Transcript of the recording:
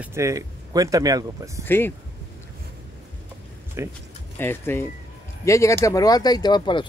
Cuéntame algo, pues. Sí. Sí. Ya llegaste a Maruata y te vas para la